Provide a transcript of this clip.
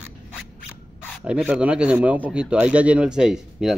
Ahí me perdona que se mueva un poquito. Ahí ya llenó el 6. Mira.